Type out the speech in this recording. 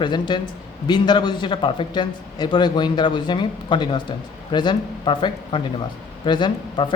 Present tense, বিন দ্বারা বুঝেছি এটা পারফেক্ট টেন্স, এরপরে গোয়িং দ্বারা বুঝেছি আমি continuous tense, present perfect continuous, present perfect.